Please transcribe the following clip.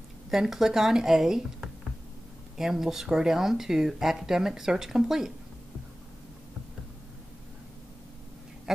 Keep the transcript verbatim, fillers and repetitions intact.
Then click on A, and we'll scroll down to Academic Search Complete. At